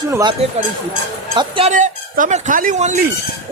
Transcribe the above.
વાતે કરીશું. અત્યારે તમે ખાલી ઓનલી.